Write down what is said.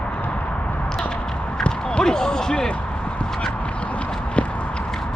허리. 그렇지.